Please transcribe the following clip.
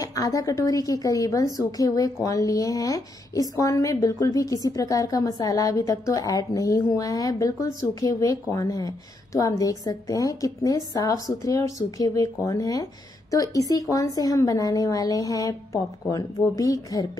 आधा कटोरी के करीबन सूखे हुए कॉर्न लिए हैं। इस कॉर्न में बिल्कुल भी किसी प्रकार का मसाला अभी तक तो ऐड नहीं हुआ है, बिल्कुल सूखे हुए कॉर्न हैं। तो आप देख सकते हैं कितने साफ सुथरे और सूखे हुए कॉर्न हैं। तो इसी कॉर्न से हम बनाने वाले हैं पॉपकॉर्न, वो भी घर पे।